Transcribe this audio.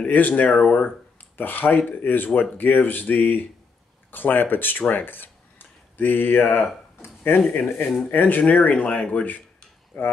It is narrower. The height is what gives the clamp its strength. In engineering language,